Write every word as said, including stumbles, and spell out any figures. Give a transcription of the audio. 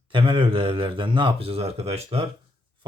Temel ödevlerden ne yapacağız arkadaşlar?